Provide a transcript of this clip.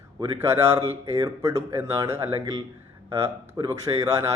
ഒരു കരാറിൽ ഏർപ്പെടും എന്നാണ്. അല്ലെങ്കിൽ ഒരുപക്ഷെ ഇറാൻ.